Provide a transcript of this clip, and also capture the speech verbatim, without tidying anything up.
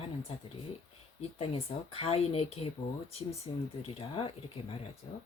하는 자들이 이 땅에서 가인의 계보 짐승들이라 이렇게 말하죠.